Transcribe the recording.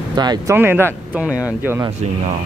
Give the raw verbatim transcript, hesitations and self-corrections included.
在终点站，终点站就那声音哦。